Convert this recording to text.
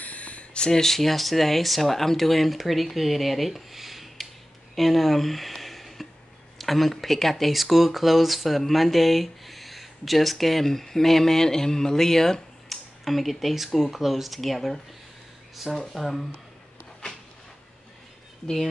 Since yesterday, so I'm doing pretty good at it. And I'm gonna pick out their school clothes for Monday. Jessica and Maman and Malia. I'm gonna get their school clothes together. So then.